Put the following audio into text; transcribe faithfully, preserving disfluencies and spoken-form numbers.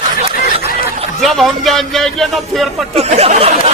जब हम जान जाएंगे ना फिर पट्टा।